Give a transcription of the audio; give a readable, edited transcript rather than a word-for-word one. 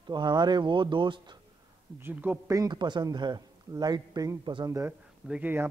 तो हमारे वो दोस्त जिनको पिंक पसंद है, लाइट पिंक पसंद है, तो देखिए यहाँ।